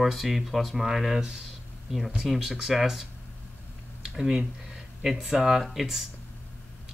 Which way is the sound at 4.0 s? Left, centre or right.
Centre.